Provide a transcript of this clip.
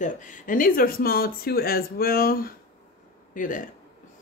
And these are small too as well. Look at that.